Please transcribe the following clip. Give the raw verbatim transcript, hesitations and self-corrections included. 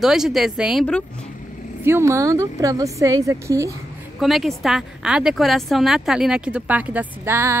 dois de dezembro, filmando pra vocês aqui como é que está a decoração natalina aqui do Parque da Cidade.